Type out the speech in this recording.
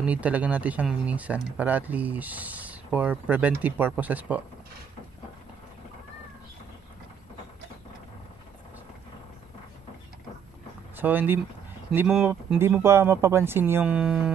Need talaga natin siyang linisan para at least for preventive purposes po. So hindi mo pa mapapansin yung